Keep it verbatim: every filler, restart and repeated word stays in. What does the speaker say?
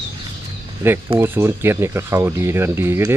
เลขปูศูนย์เจ็ดนี่ก็เข้าดีเดินดีอยู่เด้.